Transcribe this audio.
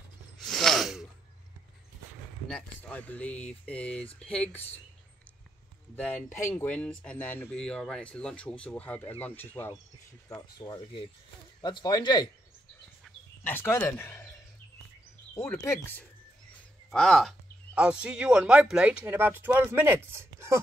So, next I believe is pigs, then penguins, and then we are right next to Lunchhall, so we'll have a bit of lunch as well, if that's all right with you. That's fine, Jay. Let's go then. All the pigs. Ah, I'll see you on my plate in about 12 minutes.